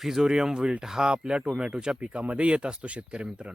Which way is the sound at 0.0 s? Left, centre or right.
Centre.